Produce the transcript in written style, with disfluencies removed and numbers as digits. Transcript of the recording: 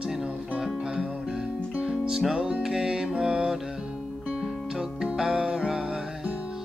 Of white powder, the snow came harder, took our eyes.